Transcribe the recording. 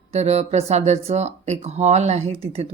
तर प्रसादाचं एक हॉल आहे तिथे.